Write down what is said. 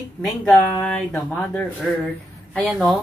Mengay, the Mother Earth. Ayan o.